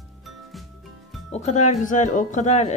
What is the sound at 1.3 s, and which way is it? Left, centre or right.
Speech, left.